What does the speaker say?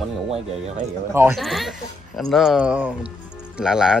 Anh ngủ ngoài vậy phải vậy. Thôi anh đó lạ lạ.